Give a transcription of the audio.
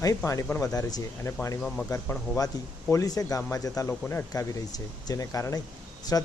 અહીં પાણી પણ વધારે છે અને પાણીમાં મગર પણ હોવાથી પોલીસે ગામમાં જતા લોકોને અટકાવી રહી છે, જેને કારણે.